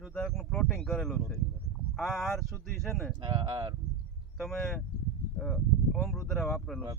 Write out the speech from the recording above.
સુધારકનું plotting કરેલું છે. આ આર સુધી છે ને? હા, આર. તમે ઓમ રુદ્રા વાપરેલું છે.